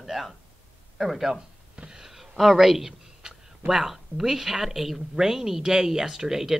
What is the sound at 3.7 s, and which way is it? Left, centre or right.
A woman's voice, centre.